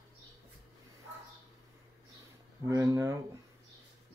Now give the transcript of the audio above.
We are now.